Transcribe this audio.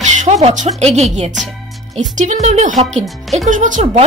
100 বছর এগিয়ে গিয়েছে। এই স্টিভেন ডব্লিউ হকিং 21 বছর।